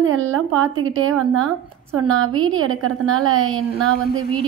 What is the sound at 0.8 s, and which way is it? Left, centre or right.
Speech, right.